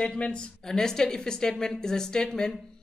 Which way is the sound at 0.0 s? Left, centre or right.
Left.